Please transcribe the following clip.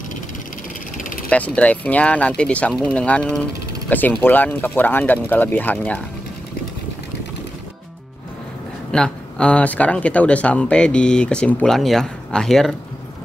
Test drive-nya nanti disambung dengan kesimpulan kekurangan dan kelebihannya. Nah, sekarang kita udah sampai di kesimpulan ya, akhir.